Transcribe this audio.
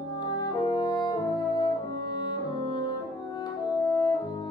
(no speech)